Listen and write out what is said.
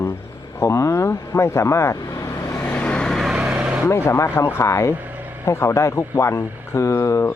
ผมไม่สามารถทำขายให้เขาได้ทุกวันคือ